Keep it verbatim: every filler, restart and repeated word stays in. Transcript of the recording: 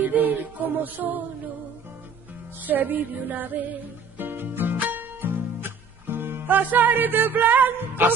Vivir como solo se vive una vez. Pasar de blanco.